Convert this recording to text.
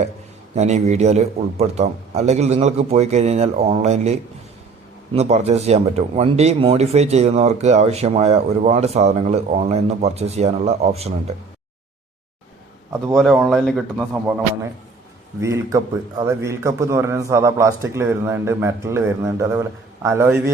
ഞാൻ ഈ വീഡിയോയിൽ ഉൾപ്പെടുത്താം. അല്ലെങ്കിൽ നിങ്ങൾക്ക് പോയി കഴിഞ്ഞ് കഴിഞ്ഞാൽ ഓൺലൈനിൽ നിന്ന് പർച്ചേസ് ചെയ്യാൻ പറ്റും. വണ്ടി മോഡിഫൈ ചെയ്യുന്നവർക്ക് ആവശ്യമായ ഒരുപാട് സാധനങ്ങൾ ഓൺലൈനിൽ നിന്ന് പർച്ചേസ് ചെയ്യാനുള്ള ഓപ്ഷൻ ഉണ്ട്. അതുപോലെ ഓൺലൈനിൽ കിട്ടുന്ന സംഭവങ്ങളാണ് വീൽ കപ്പ്. അത് വീൽ കപ്പ് എന്ന് പറയുന്നത് സാധാ പ്ലാസ്റ്റിക്കിൽ വരുന്നുണ്ട്, മെറ്റലിൽ വരുന്നുണ്ട്. അതേപോലെ അലോയ്.